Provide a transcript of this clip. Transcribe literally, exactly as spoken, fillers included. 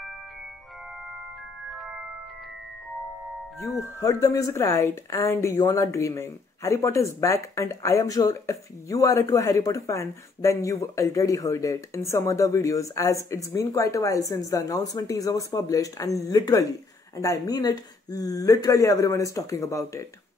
You heard the music right, and you're not dreaming. Harry Potter is back, and I am sure if you are a true Harry Potter fan, then you've already heard it in some other videos, as it's been quite a while since the announcement teaser was published, and literally, and I mean it, literally everyone is talking about it.